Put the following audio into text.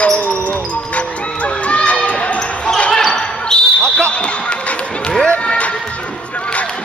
赤。え。